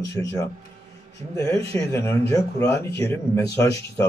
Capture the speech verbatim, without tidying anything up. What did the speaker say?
Çalışacağım. Şimdi her şeyden önce Kur'an-ı Kerim mesaj kitabı.